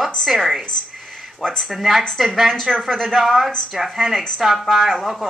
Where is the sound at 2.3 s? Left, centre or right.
Centre.